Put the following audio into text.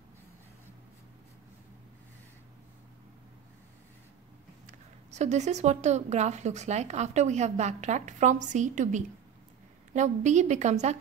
So this is what the graph looks like after we have backtracked from C to B. Now B becomes our